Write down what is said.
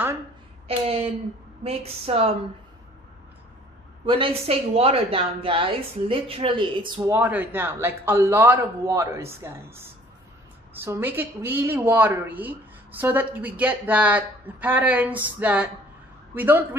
And make some, when I say water down, guys, literally it's watered down, like a lot of waters, guys. So make it really watery so that we get that patterns that we don't.